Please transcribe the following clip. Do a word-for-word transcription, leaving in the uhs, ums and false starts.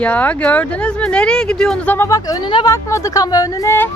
Ya gördünüz mü? Nereye gidiyorsunuz ama bak önüne bakmadık ama önüne.